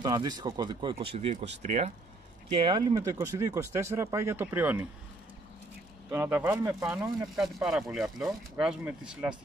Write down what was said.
Τον αντίστοιχο κωδικό 2223 και άλλη με το 2224 πάει για το πριόνι. Το να τα βάλουμε πάνω είναι κάτι πάρα πολύ απλό. Βγάζουμε τις.